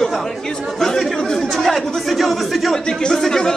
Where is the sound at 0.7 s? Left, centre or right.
Centre.